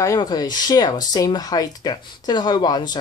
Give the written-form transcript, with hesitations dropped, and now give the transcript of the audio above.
因為佢哋 share 個 same height 嘅，即係你可以幻想。